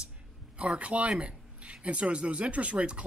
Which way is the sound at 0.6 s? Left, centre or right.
Right.